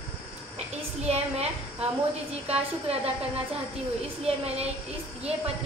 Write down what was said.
इसलिए मैं मोदी जी का शुक्र अदा करना चाहती हूँ। इसलिए मैंने ये पत्र।